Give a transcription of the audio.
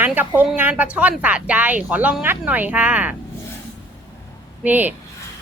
านกระพงงานปลาช่อนสะใจ ขอลองงัดหน่อยค่ะ นี่